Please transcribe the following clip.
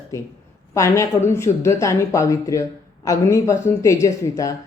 असते. पाण्याकडून शुद्धता आणि पावित्र्य, अग्नीपासून तेजस्विता.